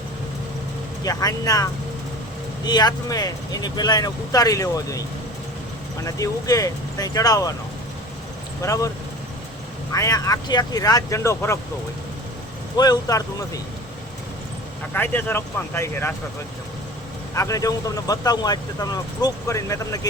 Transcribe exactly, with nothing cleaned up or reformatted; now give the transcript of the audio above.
કે હાંજના દી હાથમે એની પહેલાં એને ઉતારી લેવો જોઈએ અને દી ઉગે ત્યાં ચડાવવાનો, બરાબર? અહીંયા આખી આખી રાત ઝંડો ફરકતો હોય, કોઈ ઉતારતું નથી. આ કાયદેસર અપમાન થાય છે રાષ્ટ્રધ્વજનું. આગળ જો હું તમને બતાવું, આજ તો તમને પ્રૂફ કરીને મેં તમને.